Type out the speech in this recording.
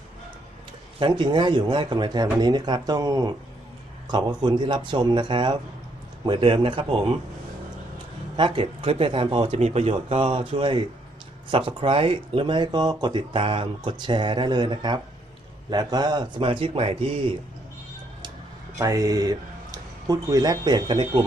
งั้นกินง่ายอยู่ง่ายกับนายแทนวันนี้นะครับ ต้อง ขอบพระคุณที่รับชมนะครับ เหมือนเดิมนะครับผม ถ้าเกิดคลิปในแทนพอจะมีประโยชน์ก็ช่วย Subscribe หรือไม่ก็กดติดตามกดแชร์ได้เลยนะครับ แล้วก็สมาชิกใหม่ที่ ไป พูดคุยแลกเปลี่ยนกันในกลุ่ม